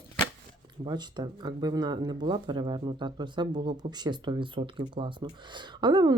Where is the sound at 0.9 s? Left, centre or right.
Centre.